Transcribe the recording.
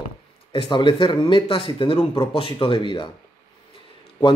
Establecer metas y tener un propósito de vida.